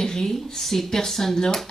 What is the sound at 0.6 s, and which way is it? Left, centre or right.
A woman's voice, centre.